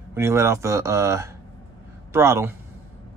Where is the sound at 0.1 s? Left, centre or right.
Centre.